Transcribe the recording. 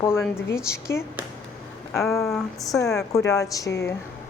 Полендвічки. Це курячі.